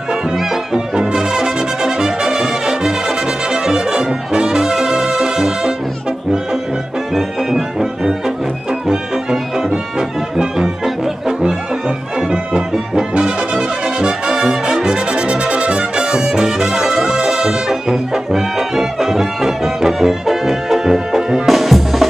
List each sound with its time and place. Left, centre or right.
0.7 s music: centre
3.5 s brass instrument: centre
7.2 s brass instrument: centre
8.8 s music: centre
12.2 s music: centre
14.3 s brass instrument: centre
21.5 s music: centre